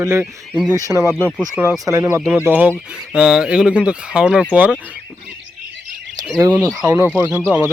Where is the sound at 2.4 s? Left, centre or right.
Right.